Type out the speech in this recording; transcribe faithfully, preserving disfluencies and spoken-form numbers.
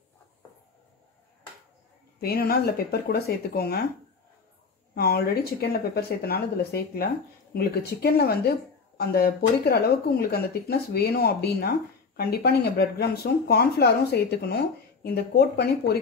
வேணும்னா அதில் பெப்பர் கூட சேர்த்துக்கோங்க. நான் ஆல்ரெடி சிக்கனில் பெப்பர் சேர்த்தனால இதில் சேர்க்கல. உங்களுக்கு சிக்கனில் வந்து அந்த பொரிக்கிற அளவுக்கு உங்களுக்கு அந்த திக்னஸ் வேணும் அப்படின்னா கண்டிப்பாக நீங்கள் பிரெட் க்ரம்ஸும் கார்ன்ஃப்ளவரும் சேர்த்துக்கணும். இந்த கோட் பண்ணி பொறி.